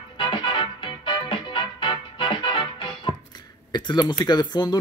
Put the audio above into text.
Esta es la música de fondo.